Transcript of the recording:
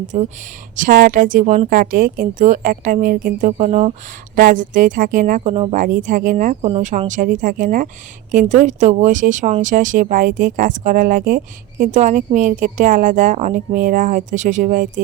কিন্তু সারাটা জীবন কাটে, কিন্তু একটা মেয়ের কিন্তু কোনো রাজত্বই থাকে না, কোনো বাড়ি থাকে না, কোনো সংসারই থাকে না। কিন্তু তবুও সে সংসার, সে বাড়িতে কাজ করা লাগে। কিন্তু অনেক মেয়ের ক্ষেত্রে আলাদা, অনেক মেয়েরা হয়তো শ্বশুরবাড়িতে।